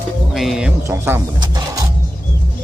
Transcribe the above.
แหม สองซ้ำหมดเลย